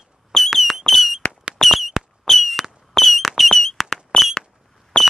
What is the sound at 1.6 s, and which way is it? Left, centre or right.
Fireworks, centre.